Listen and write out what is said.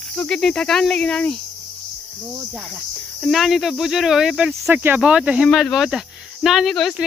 तो कितनी थकान लगी नानी? बहुत ज्यादा। नानी तो बुजुर्ग हो गई पर सकिया बहुत है, हिम्मत बहुत है नानी को, इसलिए।